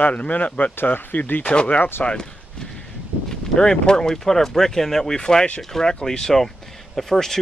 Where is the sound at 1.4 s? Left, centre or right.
Left.